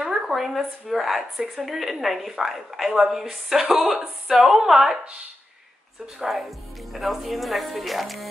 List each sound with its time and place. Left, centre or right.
0.0 s a woman's voice: centre
6.1 s speech: centre